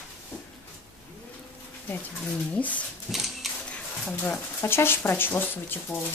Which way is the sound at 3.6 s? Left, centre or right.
Centre.